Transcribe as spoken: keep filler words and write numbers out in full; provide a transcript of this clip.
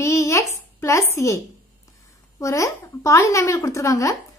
Bx plus a. ஒரு polynomial கொடுத்துருக்காங்க.